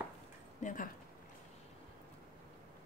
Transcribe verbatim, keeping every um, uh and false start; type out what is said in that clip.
เนี่ยค่ะ